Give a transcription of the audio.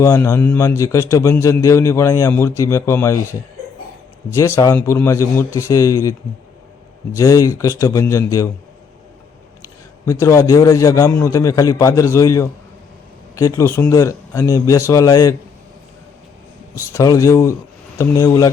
ભગવાન હનુમાનજી કષ્ટભંજન દેવની પણ અહીંયા મૂર્તિ મેકવામાં આવી છે, જે સાળંગપુરમાં જે મૂર્તિ છે એવી રીતની. જય કષ્ટભંજન દેવ. મિત્રો, આ દેવરાજિયા ગામનું તમે ખાલી પાદર જોઈ લો, કેટલું સુંદર અને બેસવા લાયક સ્થળ જેવું તમને એવું લાગે.